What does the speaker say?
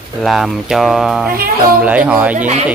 Làm cho trong lễ hội diễn.